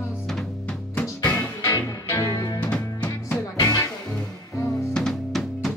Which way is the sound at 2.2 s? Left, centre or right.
Left.